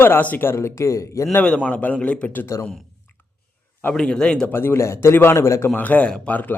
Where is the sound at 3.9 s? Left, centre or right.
Centre.